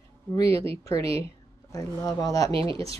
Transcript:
Really pretty. I love all that. Maybe it's